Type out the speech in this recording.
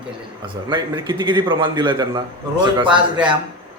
केलेले. असं नाही, म्हणजे किती किती प्रमाण दिलं आहे त्यांना? सकाळ रोज 5 ग्रॅम.